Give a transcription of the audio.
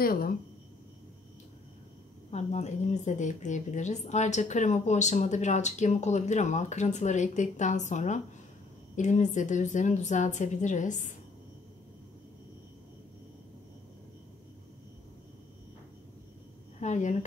Ardından elimizle de ekleyebiliriz. Ayrıca krema bu aşamada birazcık yamuk olabilir ama kırıntıları ekledikten sonra elimizle de üzerini düzeltebiliriz. Her yerini